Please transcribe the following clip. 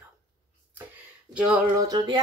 Yo el otro día.